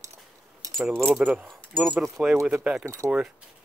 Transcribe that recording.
But a little bit of play with it back and forth.